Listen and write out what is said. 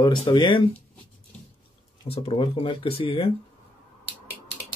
Está bien. Vamos a probar con el que sigue.